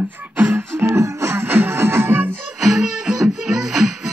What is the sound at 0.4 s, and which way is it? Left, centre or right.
Music, right.